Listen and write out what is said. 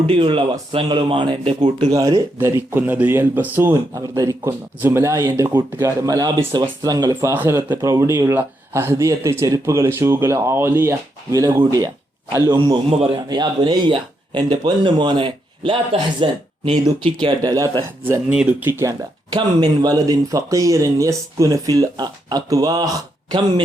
പ്രൗഢിയുള്ള വസ്ത്രങ്ങളുമാണ് എന്റെ കൂട്ടുകാർ ധരിക്കുന്നത്. യൽബസൂൻ, അവർ ധരിക്കുന്നു. സുമലായി, എന്റെ കൂട്ടുകാർ. മലാബിസ്, വസ്ത്രങ്ങൾ. ഫാഖിറത്ത്, പ്രൗഢിയുള്ള. അഹ്ദിയത്ത്, ചെരുപ്പുകൾ, ഷൂകൾ. ആലിയ, വില കൂടിയ. അൽ ഉമ്മ, ഉമ്മ പറയാണ്, യാ ബുനയ്യ, എന്റെ പൊന്നു മോനെ, ലാ തഹ്സൻ, നീ ദുഃഖിക്കേണ്ട. ലാ തഹ്സൻ, നീ ദുഃഖിക്കേണ്ട. കം മിൻ വലദിൻ ഫഖീറിൻ യസ്കുനു ഫിൽ അക്വാഹ്. കം.